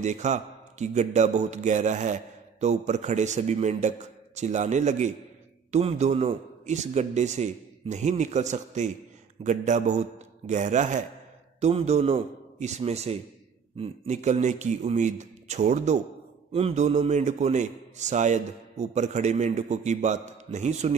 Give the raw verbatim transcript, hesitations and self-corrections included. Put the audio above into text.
देखा कि गड्ढा बहुत गहरा है तो ऊपर खड़े सभी मेंढक चिल्लाने लगे, तुम दोनों इस गड्ढे से नहीं निकल सकते, गड्ढा बहुत गहरा है, तुम दोनों इसमें से निकलने की उम्मीद छोड़ दो। उन दोनों मेंढकों ने शायद ऊपर खड़े मेंढकों की बात नहीं सुनी।